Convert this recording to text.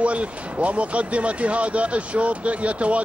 ومقدمة هذا الشوط يتواجد.